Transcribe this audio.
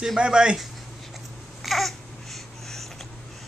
Say bye-bye.